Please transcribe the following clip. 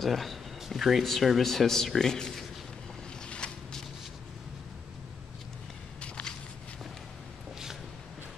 A great service history.